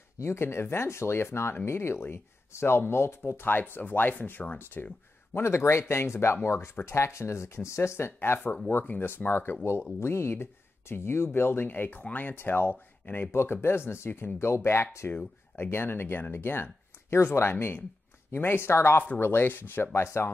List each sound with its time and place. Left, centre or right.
0.2 s speech: left
3.4 s speech: left
5.3 s speech: left
8.2 s speech: left
13.3 s speech: left
17.1 s speech: left
19.9 s speech: left